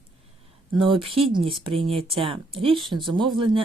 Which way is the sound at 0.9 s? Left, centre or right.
Centre.